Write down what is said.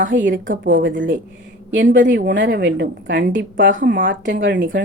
இருக்கப் போவதில்லை என்பதை உணர வேண்டும். கண்டிப்பாக மாற்றங்கள்.